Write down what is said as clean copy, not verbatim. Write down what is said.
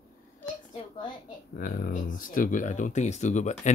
It's still good. Still good. I don't think it's still good, but.